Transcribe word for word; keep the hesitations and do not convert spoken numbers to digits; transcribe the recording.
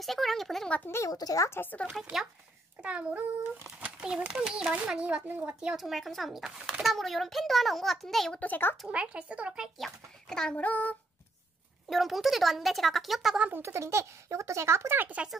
새 거를 한 개 보내준 것 같은데 이것도 제가 잘 쓰도록 할게요. 그 다음으로 되게 물품이 많이 많이 왔는 것 같아요. 정말 감사합니다. 그 다음으로 이런 펜도 하나 온 것 같은데 이것도 제가 정말 잘 쓰도록 할게요. 그 다음으로 이런 봉투들도 왔는데 제가 아까 귀엽다고 한 봉투들인데 이것도 제가 포장할 때 잘 쓰도록